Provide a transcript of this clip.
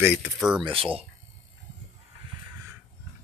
The fur missile.